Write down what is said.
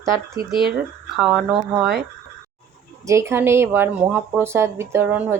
তীর্থার্থীদের খাওয়ানো হয়। যেখানে এবার মহাপ্রসাদ বিতরণ।